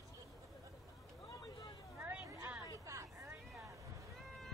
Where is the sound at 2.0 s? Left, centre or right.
Right.